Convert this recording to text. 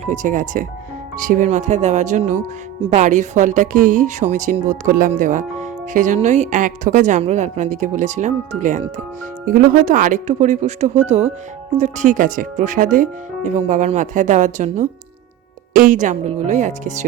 হয়েছে গাছে। শিবের মাথায় দেওয়ার জন্য বাড়ির ফলটাকেই সমীচীন বোধ করলাম দেওয়া, সেজন্যই এক থোকা জামরুল আলপনাদিকে বলেছিলাম তুলে আনতে। এগুলো হয়তো আরেকটু পরিপুষ্ট হতো, কিন্তু ঠিক আছে, প্রসাদে এবং বাবার মাথায় দেওয়ার জন্য এই জামরুলগুলোই আজকে।